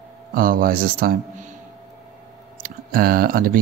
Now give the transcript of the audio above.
Analysis time. On the